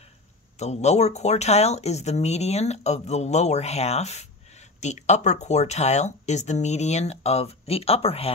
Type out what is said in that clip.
The lower quartile is the median of the lower half. The upper quartile is the median of the upper half.